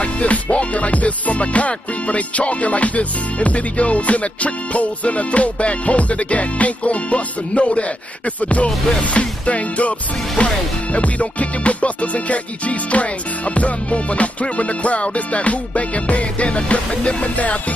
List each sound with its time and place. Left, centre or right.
0.0 s music: left